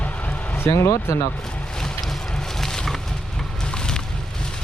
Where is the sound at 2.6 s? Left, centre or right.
Centre.